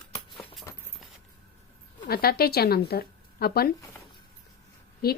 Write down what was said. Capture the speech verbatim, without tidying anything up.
आता त्याच्यानंतर आपण ही.